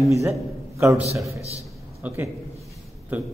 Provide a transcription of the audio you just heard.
Is a curved surface. Okay, so.